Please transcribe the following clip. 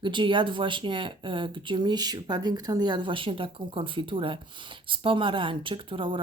Gdzie miś Paddington jadł właśnie taką konfiturę z pomarańczy, którą